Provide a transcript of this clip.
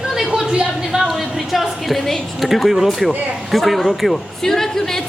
Ну, не хочу, я б не мала ні прически, ні нич. Та кілько їй років? Кілько їй років? 7 років не.